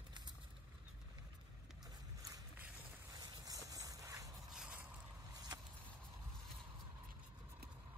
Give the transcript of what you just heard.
(no speech)